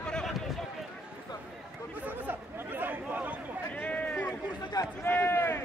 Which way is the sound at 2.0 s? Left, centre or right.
Right.